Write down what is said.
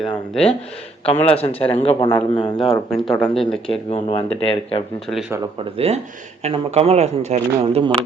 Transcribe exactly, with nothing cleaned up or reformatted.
தான் வந்து கமல்ஹாசன் சார் எங்கே போனாலுமே வந்து அவர் பின்தொடர்ந்து இந்த கேள்வி ஒன்று வந்துகிட்டே இருக்குது அப்படின்னு சொல்லி சொல்லப்படுது. அண்ட் நம்ம கமல்ஹாசன் சாருமே வந்து முழுக்க.